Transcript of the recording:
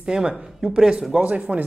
Sistema e o preço, igual os iPhones.